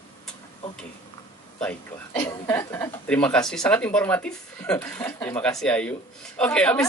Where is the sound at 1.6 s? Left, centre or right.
Centre.